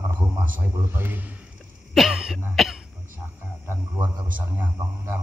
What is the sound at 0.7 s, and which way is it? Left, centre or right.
Speech, right.